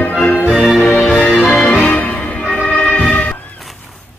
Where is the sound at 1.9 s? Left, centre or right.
Left.